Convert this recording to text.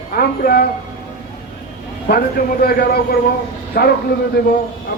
আমরা বাণিজ্য মন্ত্রণালয় ঘেরাও করবো, স্মারকলিপি দেব।